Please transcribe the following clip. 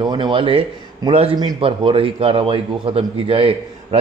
होने वाले मुलाजिमीन पर हो रही कार्रवाई को ख़त्म की जाए।